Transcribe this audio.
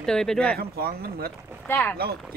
เตยไปด้วย แม่คำของมันเหมือด จ้า เรา